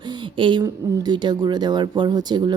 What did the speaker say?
এই দুইটা গুঁড়ো দেওয়ার পর হচ্ছে এগুলো।